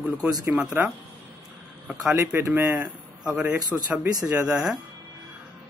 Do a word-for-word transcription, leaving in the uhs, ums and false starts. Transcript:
Glucose की मात्रा खाली पेट में अगर एक सौ छब्बीस से ज़्यादा है।